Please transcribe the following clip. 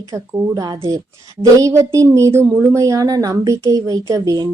கூடாது. தெய்வத்தின் மீது முழுமையான நம்பிக்கை வைக்க வேண்டும்.